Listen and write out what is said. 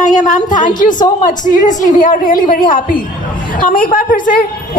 आई है ma'am, thank you so much, seriously we are really very happy. हम एक बार फिर से।